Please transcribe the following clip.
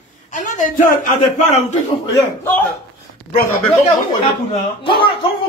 I know they Child, at the para, we take come for here. No. Brother, abeg, come for here. Happen now? Come on, come.